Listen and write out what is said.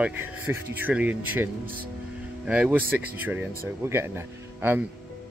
Like 50 trillion chins. It was 60 trillion, so we're getting there.